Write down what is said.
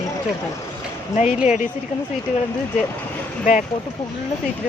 കൊടുത്തത്. എന്നാൽ ഈ ലേഡീസ് ഇരിക്കുന്ന സീറ്റുകൾ ബാക്കോട്ട് ഫുള്ള് സീറ്റിൽ.